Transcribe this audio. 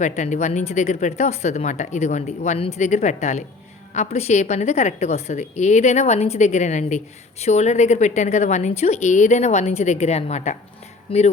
పెట్టండి. 1 ఇంచ్ దగ్గర పెడితే వస్తుంది అన్నమాట. ఇదిగోండి, 1 ఇంచ్ దగ్గర పెట్టాలి, అప్పుడు షేప్ అనేది కరెక్ట్గా వస్తుంది. ఏదైనా 1 ఇంచ్ దగ్గరేనండి. షోల్డర్ దగ్గర పెట్టాను కదా 1 ఇంచు, ఏదైనా 1 ఇంచ్ దగ్గరే అనమాట. మీరు.